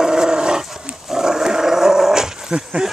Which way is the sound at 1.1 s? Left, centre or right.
Centre.